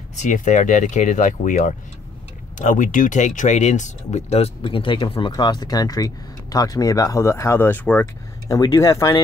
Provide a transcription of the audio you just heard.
See if they are dedicated like we are. We do take trade-ins. We can take them from across the country. Talk to me about how those work. And we do have financing.